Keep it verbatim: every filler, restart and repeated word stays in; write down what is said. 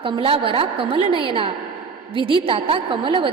कमलावरा कमलनयना, विधिताता कमलवदना.